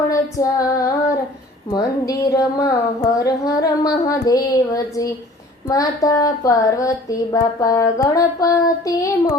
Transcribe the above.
ચાર, મંદિરમાં હર હર મહાદેવજી. માતા પાર્વતી, બાપા ગણપતિ.